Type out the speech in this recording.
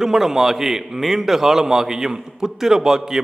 திருமணமாகி நீண்ட காலமாகியும் புத்திர பாக்கியம்.